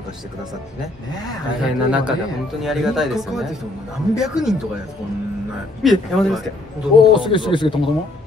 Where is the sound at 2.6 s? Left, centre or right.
Centre.